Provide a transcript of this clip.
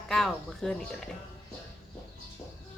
เก้าเมื่อคืนนี่ก็ได้